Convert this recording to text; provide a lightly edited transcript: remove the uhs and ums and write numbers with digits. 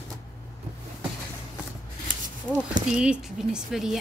وخديت بالنسبة لي.